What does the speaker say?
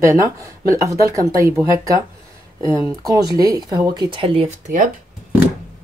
من الأفضل كنطيبو هكا congelé، فهو كيتحل ليا في الطياب.